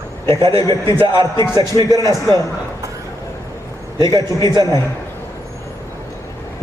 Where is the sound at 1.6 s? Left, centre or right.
Right.